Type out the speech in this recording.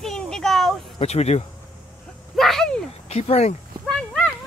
Seen the ghost. What should we do? Run! Keep running. Run, run,